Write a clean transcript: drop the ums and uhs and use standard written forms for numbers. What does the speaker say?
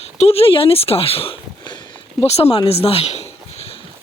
Тут же я не скажу, бо сама не знаю.